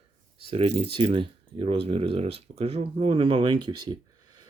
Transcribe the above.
Середні ціни і розміри зараз покажу. Ну, вони маленькі всі.